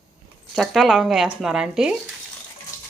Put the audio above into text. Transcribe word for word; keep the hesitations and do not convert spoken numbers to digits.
చెక్క లవంగా వేస్తున్నారా ఆంటీ?